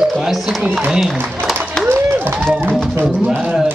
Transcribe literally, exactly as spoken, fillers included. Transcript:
Bicycle Band. Talk about going for a ride.